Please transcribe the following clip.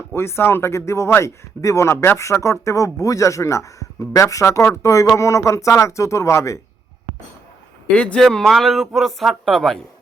ওই সাউন্ডটাকে দিব ভাই? দিব না। ব্যবসা করতে হইব বুঝা শুই না, ব্যবসা করতে হইব মনে করেন চালাক চতুর ভাবে। এই যে মালের উপরে ছাড়টা ভাই।